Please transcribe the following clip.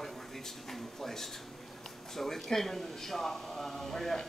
Where it needs to be replaced. So it came into the shop right after.